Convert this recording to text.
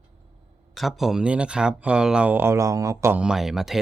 ครับผมนี่นะครับ พอเราลองเอากล่องใหม่มา test.